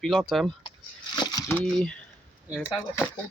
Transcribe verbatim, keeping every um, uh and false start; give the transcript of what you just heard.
Pilotem i